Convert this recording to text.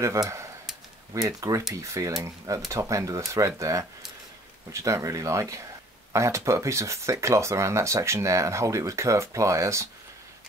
Bit of a weird grippy feeling at the top end of the thread there, which I don't really like. I had to put a piece of thick cloth around that section there and hold it with curved pliers.